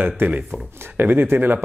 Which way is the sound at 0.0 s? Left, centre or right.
Right.